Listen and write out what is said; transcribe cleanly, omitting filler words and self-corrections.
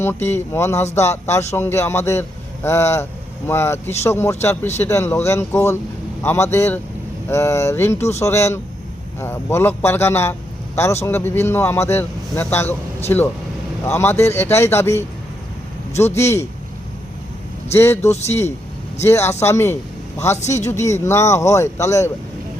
Committee মোহন হাসদা, তার সঙ্গে আমাদের কৃষক মোর্চার প্রেসিডেন্ট লগেন কোল, আমাদের রিন্টু সরেন বলক পারগানা, তার সঙ্গে বিভিন্ন আমাদের নেতা ছিল। আমাদের এটাই দাবি, যদি যে দোষী, যে আসামি ফাঁসি যদি না হয় তাহলে।